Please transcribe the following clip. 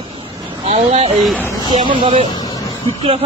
আল্লাহ এই এমন ভাবে।